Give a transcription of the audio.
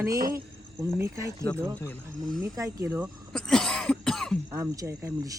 आणि मग मी काय केलं, आमच्या एका मुलीशी.